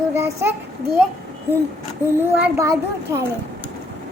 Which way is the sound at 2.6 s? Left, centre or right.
Centre.